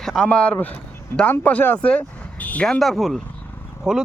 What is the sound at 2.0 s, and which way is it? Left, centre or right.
Vehicle, left.